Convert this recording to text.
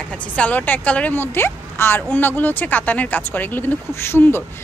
দেখাচ্ছি। সালোয়ারটা এক কালারের মধ্যে, আর ওড়নাগুলো হচ্ছে কাতানের কাজ করে, এগুলো কিন্তু খুব সুন্দর।